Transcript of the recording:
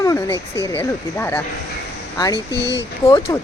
म्हणून एक सिरियल होती धारा, आणि ती कोच होती.